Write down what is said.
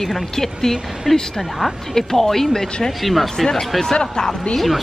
I granchietti, e lui sta là e poi invece Sì, ma aspetta, aspetta. Sera tardi. Sì, ma.